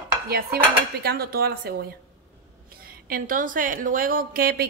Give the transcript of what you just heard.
Y así vamos a ir picando toda la cebolla. Entonces, luego que